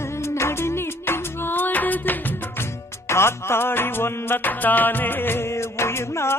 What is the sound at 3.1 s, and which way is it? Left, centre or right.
Music, left.